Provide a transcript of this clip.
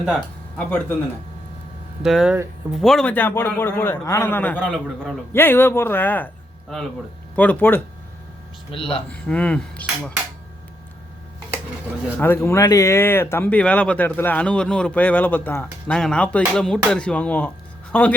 இந்தா அப்போ எடுத்து வந்தேனே. இந்த போடு மச்சான், போடு போடு போடு. ஆனந்தம் தானே. பரவாயில்ல போடு, பரவாயில்ல போடு. ஏன் இவ போடுற? பரவாயில்ல போடு. போடு போடு. பிஸ்மில்லா. ம். அதுக்கு முன்னாடி தம்பி வேலை பார்த்த இடத்துல அனுவர்னு ஒரு பையன் வேலை பார்த்தான். நாங்கள் 40 கிலோ மூட்டை அரிசி வாங்குவோம். அவங்க.